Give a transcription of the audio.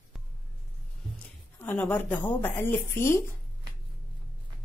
أنا برضه اهو بقلب فيه.